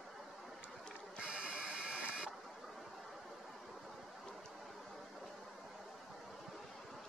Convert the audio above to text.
(no speech)